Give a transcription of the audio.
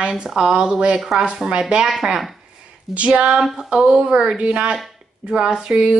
Lines all the way across for my background. Jump over, do not draw through.